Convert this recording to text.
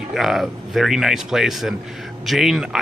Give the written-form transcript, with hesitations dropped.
Very nice place. And Jane,